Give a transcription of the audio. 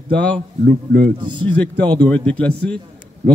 Hectares, 6 hectares doivent être déclassés.